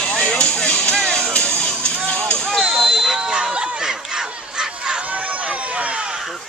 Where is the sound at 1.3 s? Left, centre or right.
Left.